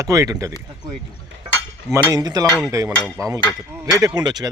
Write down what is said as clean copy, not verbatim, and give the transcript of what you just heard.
తక్కువ వెయిట్ ఉంటుంది. తక్కువ వెయిట్ ఉంటుంది. మన ఇంతలా ఉంటాయి. మనం మామూలుగా అయితే రేట్ ఎక్కువ ఉండొచ్చు కదా.